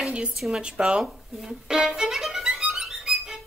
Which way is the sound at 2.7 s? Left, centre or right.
Centre.